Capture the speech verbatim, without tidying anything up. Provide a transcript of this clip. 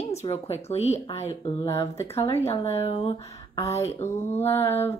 Real quickly, I love the color yellow. I love